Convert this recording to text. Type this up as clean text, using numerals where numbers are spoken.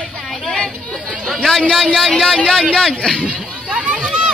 Nhanh nhanh nhanh nhanh nhanh nhanh.